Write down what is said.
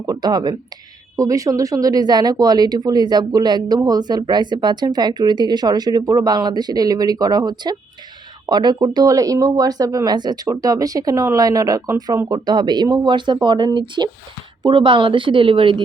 করতে হবে। খুবই সুন্দর সুন্দর ডিজাইনের কোয়ালিটিফুল হিজাবগুলো একদম হোলসেল প্রাইসে পাচ্ছেন। ফ্যাক্টরি থেকে সরাসরি পুরো বাংলাদেশে ডেলিভারি করা হচ্ছে। অর্ডার করতে হলে ইমো হোয়াটসঅ্যাপে মেসেজ করতে হবে, সেখানে online order confirm করতে হবে। ইমো হোয়াটসঅ্যাপে অর্ডার নিচ্ছি, পুরো বাংলাদেশে ডেলিভারি।